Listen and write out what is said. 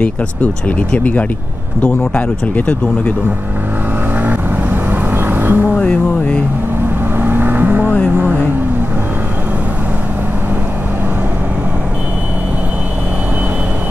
Breakers पे उछल गई थी अभी गाड़ी, दोनों टायर उछल गए थे, दोनों के दोनों। मोए मोए मोए मोए।